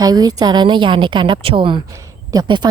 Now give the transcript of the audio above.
ช้วิจารณญาณในการรับชม เดี๋ยวไปฟัง